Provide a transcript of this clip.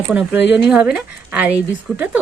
কোনো প্রয়োজনই হবে না। আর এই বিস্কুটটা তো।